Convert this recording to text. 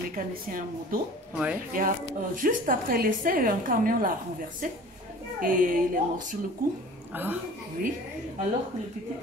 Mécanicien moto. Ouais. Et juste après l'essai, un camion l'a renversé et il est mort sur le coup. Ah. Oui. Alors que le petit.